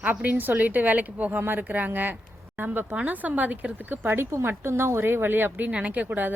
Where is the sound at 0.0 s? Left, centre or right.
Right.